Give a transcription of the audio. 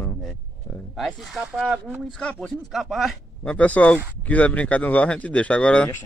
É. Aí se escapar algum, escapou. Se não escapar. Mas pessoal quiser brincar de anzol, a gente deixa. Agora. Deixa.